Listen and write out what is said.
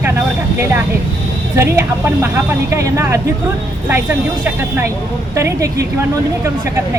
कानावर घातलेल्या आहेत. जरी आपण महापालिका यांना अधिकृत लायसन देऊ शकत नाही तरी देखील किंवा नोंदणी करू शकत नाही.